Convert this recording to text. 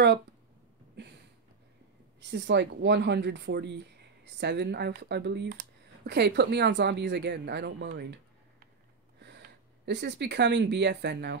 Up. This is like 147, I believe. Okay, put me on zombies again. I don't mind. This is becoming BFN now.